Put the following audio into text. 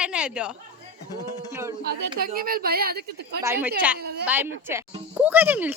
ಅದು. ಅದೇ ತಂಗಿ ಮೇಲೆ ಭಯ, ಅದಕ್ಕೆ. ಬಾಯ್ ಮುಚ್ಚ, ಬಾಯ್ ಮುಚ್ಚ. ಕೂಗದೆ.